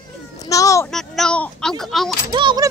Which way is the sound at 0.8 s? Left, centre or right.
Centre.